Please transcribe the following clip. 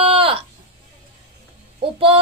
Upo.